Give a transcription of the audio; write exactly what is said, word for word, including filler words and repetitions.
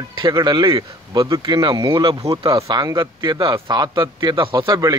ಪಠ್ಯಗಳಲ್ಲಿ ಬದುಕಿನ ಮೂಲಭೂತ ಸಾಂಗತ್ಯದ ಸಾತತ್ಯದ ಹೊಸ ಬೆಳಕಿನ.